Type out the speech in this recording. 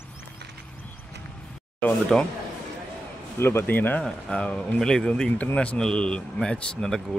வந்துட்டோம். உள்ளே பார்த்தீங்கன்னா உண்மையிலே இது வந்து இன்டர்நேஷ்னல் மேட்ச் நடக்கக்கூடிய.